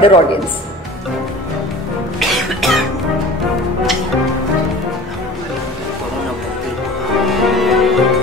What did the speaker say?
Audience. Corona ಬಂದಿರ್ಬೋದು.